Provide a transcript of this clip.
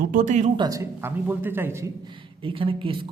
দুটোতেই রুট আছে। আমি বলতে চাইছি, এইখানে কে।